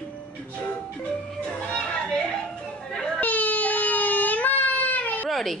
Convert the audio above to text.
Brody.